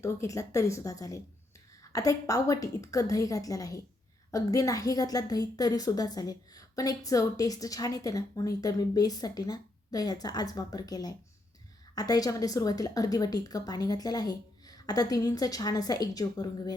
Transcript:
तो घेतला तरीसुद्धा चालेल. आता एक पाववाटी इतकं दही घातलेलं आहे. अगदी नाही घातला दही तरीसुद्धा चालेल, पण एक चव टेस्ट छान येते ना, म्हणून इथं मी बेससाठी ना दह्याचा आज वापर केला आहे. आता याच्यामध्ये सुरुवातीला अर्धी वाटी इतकं पाणी घातलेलं आहे. आता तिन्हींचा छान असा एकजीव करून घेऊया.